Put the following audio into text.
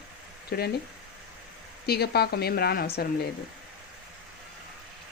చూడండి, తీగ పాకం ఏం రానవసరం లేదు.